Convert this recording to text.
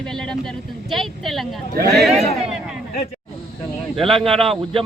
వెళ్ళడం జరుగుతుంది. జై తెలంగాణ. తెలంగాణ ఉద్యమ.